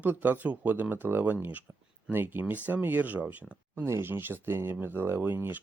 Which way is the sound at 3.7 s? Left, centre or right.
Right.